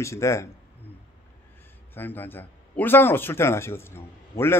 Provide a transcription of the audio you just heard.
이신데 사장님도 이제 울산으로 출퇴근하시거든요. 원래.